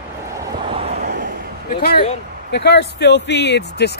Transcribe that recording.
The car's filthy. It's disgusting.